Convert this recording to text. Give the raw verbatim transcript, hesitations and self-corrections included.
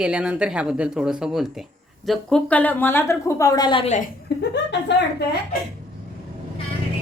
गेल्यानंतर ह्याबद्दल थोडंसं बोलते. जर खूप कलर मला तर खूप आवडायला लागलाय. कसं वाटतंय?